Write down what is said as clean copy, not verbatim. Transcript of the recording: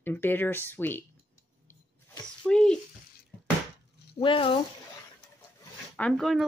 And bittersweet. Sweet. Well, I'm going to